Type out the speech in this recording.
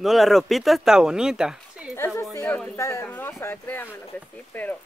No, la ropita está bonita. Sí, está Eso sí, está hermosa, créanme lo que sí, pero...